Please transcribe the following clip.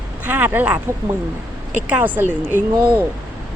พลาดแล้วล่ะพวกมึงไอ้เก้าสลึงไอ้โง่